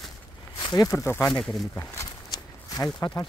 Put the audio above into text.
또 옆으로 또 가네. 그러니까 아이, 가도 할.